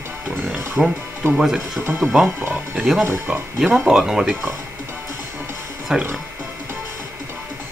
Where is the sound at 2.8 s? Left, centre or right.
Centre.